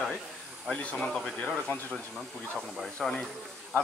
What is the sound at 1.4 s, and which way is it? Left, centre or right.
Speech, left.